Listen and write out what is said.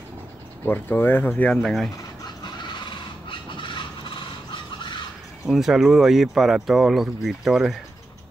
Por todo eso sí andan ahí. Un saludo allí para todos los suscriptores.